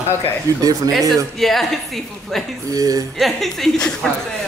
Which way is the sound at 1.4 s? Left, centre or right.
Centre.